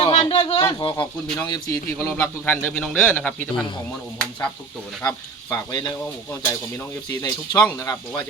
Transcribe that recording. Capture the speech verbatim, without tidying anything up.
พันด้วยเพื่อน ต้องขอขอบคุณพี่น้อง FC ที่เคารพรักทุกท่านเด้อพี่น้องเด้อนะครับผลิตภัณฑ์ของมนต์อมโฮมซับทุกตัวนะครับฝากไว้ในอ้อมอกอ้อมใจของพี่น้อง FC ในทุกช่องนะครับบ่ว่าจะ